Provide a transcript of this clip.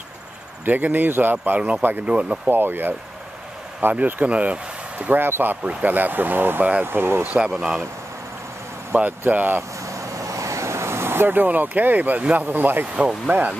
Digging these up. I don't know if I can do it in the fall yet. I'm just gonna, the grasshoppers got after them a little bit. I had to put a little Sevin on it. But they're doing okay, but nothing like, oh man,